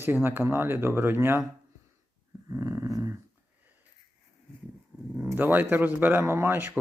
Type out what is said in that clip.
Всіх на каналі, доброго дня. Давайте розберемо матч.